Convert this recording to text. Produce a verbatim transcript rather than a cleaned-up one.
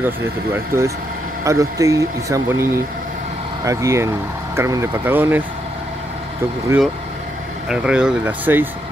En este lugar. Esto es Arostegui y Zambonini, aquí en Carmen de Patagones. Esto ocurrió alrededor de las seis.